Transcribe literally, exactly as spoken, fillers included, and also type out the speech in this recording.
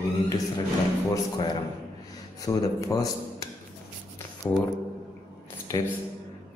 We need to select the four square. So the first four steps.